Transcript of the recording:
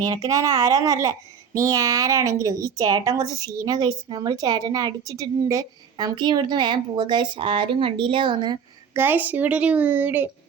നിനക്ക് ഞാൻ ആരാന്നറിയില്ല, നീ ആരാണെങ്കിലും ഈ ചേട്ടൻ കുറച്ച് സീനാ ഗൈസ്. നമ്മൾ ചേട്ടനെ അടിച്ചിട്ടിട്ടുണ്ട്. നമുക്ക് ഇവിടുന്ന് വേഗം പോവാ ഗൈസ്. ആരും കണ്ടില്ല തോന്നുന്നു ഗൈസ്. ഇവിടെ ഒരു വീട്.